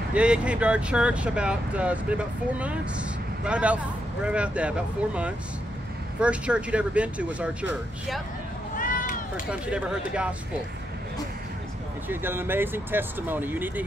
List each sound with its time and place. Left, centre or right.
0.1 s speech: centre
8.7 s run: left
9.5 s speech: centre
12.1 s speech: centre